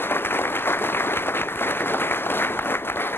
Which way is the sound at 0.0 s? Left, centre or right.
Left.